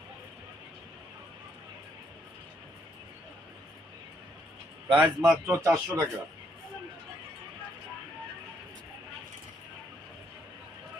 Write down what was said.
Price মাত্র 400 টাকা।